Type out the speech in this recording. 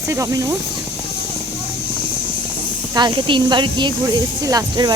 Domino's. কালকে তিনবার গিয়ে ঘুরে এসেছি, লাস্টের বার।